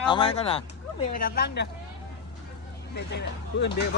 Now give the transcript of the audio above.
เอาไหมก่อนนะ เบรกกันตั้งเด้อ เบรกจังเนี่ย ผู้อื่นเบรก